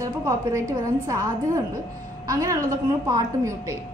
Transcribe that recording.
ചിലപ്പോൾ കോപ്പിറൈറ്റ് വരാൻ സാധ്യതയുണ്ട്. അങ്ങനെയുള്ളതൊക്കെ നമ്മൾ പാട്ട് മ്യൂട്ട് ചെയ്യും.